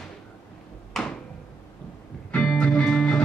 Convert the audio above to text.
(no speech)